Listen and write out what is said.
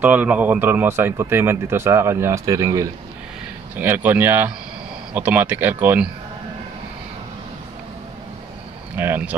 Makokontrol mo sa infotainment dito sa kanyang steering wheel. So, yung aircon niya, automatic aircon. Ayan. So,